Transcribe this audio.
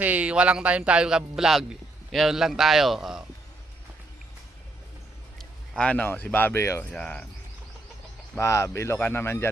Walang time tayo ka vlog. Ngayon lang tayo. Oh. Ano, si Bobby, oh. Yan. Bob, ilo ka naman dyan.